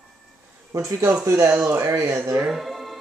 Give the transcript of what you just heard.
Once we go through that little area there,